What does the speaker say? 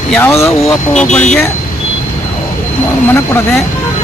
ಯಾವುದೋ ಊಹಾಪೋಹಗಳಿಗೆ ಮನ ಕೊಡದೆ.